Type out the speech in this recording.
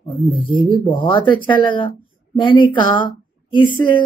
और मुझे भी बहुत अच्छा लगा। मैंने कहा इस।